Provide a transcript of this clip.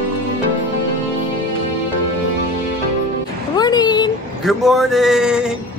Good morning. Good morning.